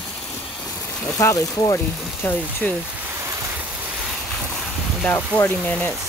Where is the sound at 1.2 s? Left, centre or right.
Left.